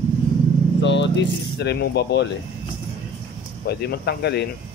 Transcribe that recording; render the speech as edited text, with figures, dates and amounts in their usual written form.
So this is removable eh. Pwede mong tanggalin.